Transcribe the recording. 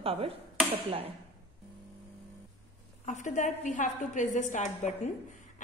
Power supply. After that, we have to press the start button.